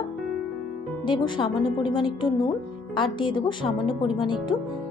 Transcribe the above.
দেবো সামান্য পরিমাণ একটু নুন, আর দিয়ে দেবো সামান্য পরিমাণে একটু